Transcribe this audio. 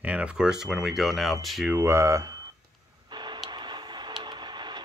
And of course, when we go now to